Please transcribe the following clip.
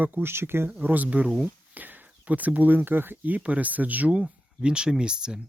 Кущики розберу по цибулинках і пересаджу в інше місце.